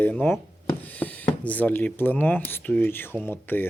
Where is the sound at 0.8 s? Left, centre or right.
Left.